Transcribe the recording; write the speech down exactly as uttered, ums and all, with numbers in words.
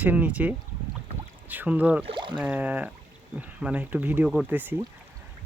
নিচে সুন্দর মানে একটু ভিডিও করতেছি।